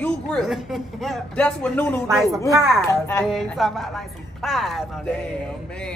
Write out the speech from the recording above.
You grip. That's what Nunu do. Like some pies. Man. You talking about like some pies on that. Damn, man.